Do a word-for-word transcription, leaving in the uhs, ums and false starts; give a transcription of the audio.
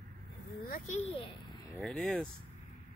Looky here. There it is.